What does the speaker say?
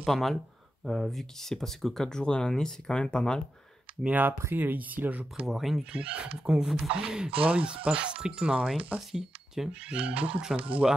Pas mal. Vu qu'il s'est passé que 4 jours dans l'année, c'est quand même pas mal. Mais après, ici, là, je prévois rien du tout. Comme vous pouvez voir, il se passe strictement rien. Ah si, tiens, j'ai eu beaucoup de chance.